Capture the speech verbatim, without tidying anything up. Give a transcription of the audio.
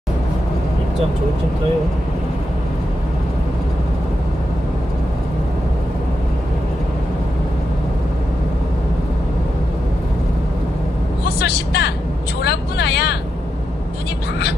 입장 좋은 쉼터예요. 헛설 식당 졸았구나야. 눈이 막.